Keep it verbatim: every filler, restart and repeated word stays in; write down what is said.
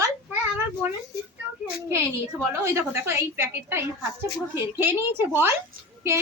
হ্যাঁ, আমার বোনের চিপসটাও খেয়ে নিয়েছে। খেয়ে নিয়েছে বলো। ওই দেখো দেখো, এই প্যাকেটটা এই খাচ্ছে, পুরো খেয়ে খেয়ে নিয়েছে বল। খেয়ে।